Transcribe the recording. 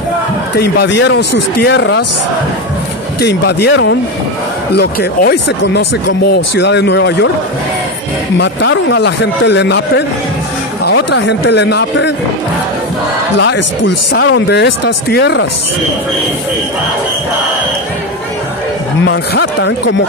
Que invadieron sus tierras, que invadieron lo que hoy se conoce como Ciudad de Nueva York, mataron a la gente Lenape, a otra gente Lenape, la expulsaron de estas tierras. Manhattan como